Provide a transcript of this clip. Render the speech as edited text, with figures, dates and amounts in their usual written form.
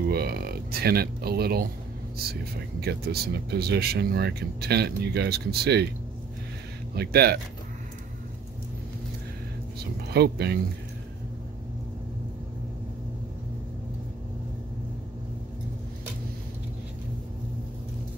Tin it a little. Let's see if I can get this in a position where I can tin it and you guys can see. Like that. So I'm hoping.